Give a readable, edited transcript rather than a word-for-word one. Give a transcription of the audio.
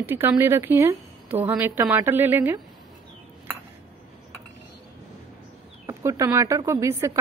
कम ले रखी है तो हम एक टमाटर ले लेंगे। आपको टमाटर को बीच से।